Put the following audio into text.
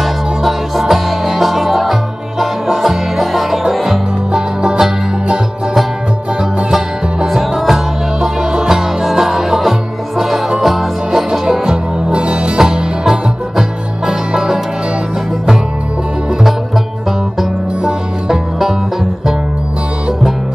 Asked me to stay and she told me to sit anyway. So I looked around and I noticed there wasn't a chair.